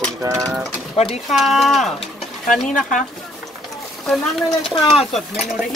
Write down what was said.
คุณครับ สวัสดีค่ะ ทานนี้นะคะ เชิญนั่งได้เลยค่ะจดเมนูได้ที่